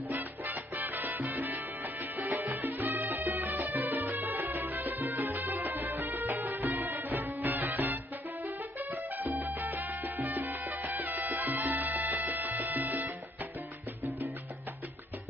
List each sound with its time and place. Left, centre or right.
0.1 s salsa music: right
1.2 s music: right